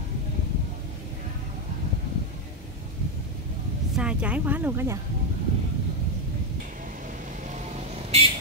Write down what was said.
Sai trái quá luôn cả nhà.